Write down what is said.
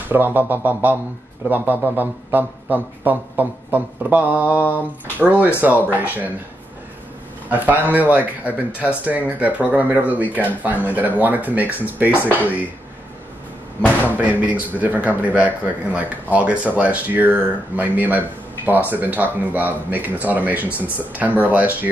Bum bum bum bum bum bum bum bum bum bum bum bum bum bum bum. Early celebration. I finally, like, I've been testing that program I made over the weekend, finally, that I've wanted to make since basically my company and meetings with a different company back like in like August of last year. Me and my boss have been talking about making this automation since September of last year.